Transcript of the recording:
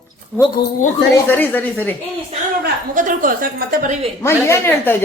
ಹೋಗು ಹೋಗು. ಸರಿ ಸರಿ ಸರಿ ಸರಿ. ಏ, ನೀ ಸ್ನಾನ ಮಾಡ್ಬೇಡ, ಮುಖ ತೊಳ್ಕೊ ಸಾಕು, ಮತ್ತೆ ಬರೀವಿ. ಏನ್ ಹೇಳ್ತಾ?